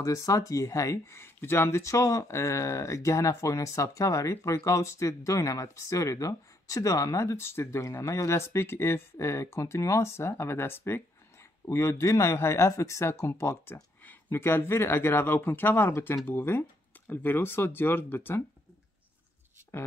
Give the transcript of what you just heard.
Sed yê hey. Vêca em dê ça gehne finite subcoverê? Bi rêka ew tiştê dayne me di pisyarê da. Çi daye me? Du tiştê dayne me. Ya destpêk f continuous e, ev destpêk. Û ya duyê me ya hey f x compact e. Nuke li vêrê eger ev open cover bitin bo vê, li vêrê wisa diyar bitin.